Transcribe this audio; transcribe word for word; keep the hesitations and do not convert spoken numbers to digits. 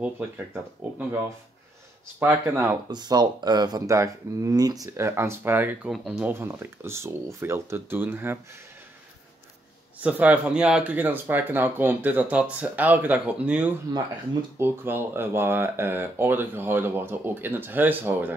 Hopelijk krijg ik dat ook nog af. Spraakkanaal zal uh, vandaag niet uh, aan sprake komen, omwille van dat ik zoveel te doen heb. Ze vragen van ja, kun je naar het spraakkanaal komen, dit, dat, dat, elke dag opnieuw. Maar er moet ook wel uh, wat uh, orde gehouden worden, ook in het huishouden.